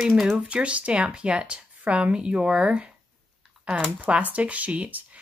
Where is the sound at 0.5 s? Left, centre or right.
Right.